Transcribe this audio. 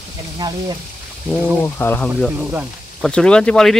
Ngalir. Oh, alhamdulillah. Percurugan. Percurugan ti palih.